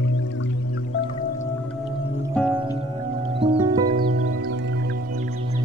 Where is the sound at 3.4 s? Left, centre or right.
Centre.